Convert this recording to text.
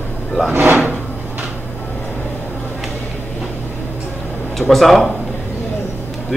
Land. Tuko sawa?